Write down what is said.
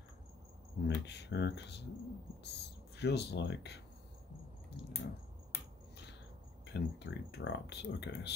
Make sure, because it feels like, you know, pin 3 dropped. Okay,